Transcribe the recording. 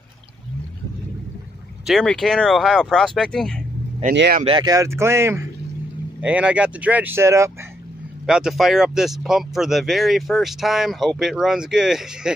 Jeremy Canner, Ohio Prospecting. And yeah, I'm back out at the claim. And I got the dredge set up. About to fire up this pump for the very first time. Hope it runs good.